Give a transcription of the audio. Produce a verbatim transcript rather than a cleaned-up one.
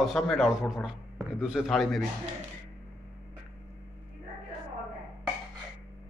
सब में डालो थोड़ा थोड़ा, दूसरे थाली में भी।